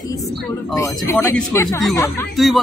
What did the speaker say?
ও আচ্ছা, কটা কিস করেছি তুই বল, তুই বল।